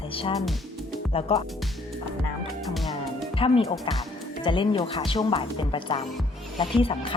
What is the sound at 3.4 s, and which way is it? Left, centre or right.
Speech, centre.